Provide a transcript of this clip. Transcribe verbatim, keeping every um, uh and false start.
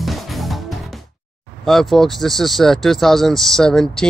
Hi folks, this is uh, two thousand seventeen.